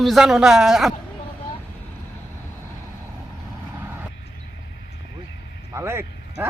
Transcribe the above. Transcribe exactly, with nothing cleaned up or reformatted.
তুমি জানো না। মালিক। হ্যাঁ?